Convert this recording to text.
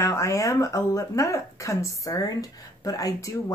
Now I am a little, not concerned, but I do